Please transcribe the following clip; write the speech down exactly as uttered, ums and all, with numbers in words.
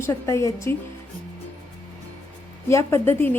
शकता याची या पद्धतीने.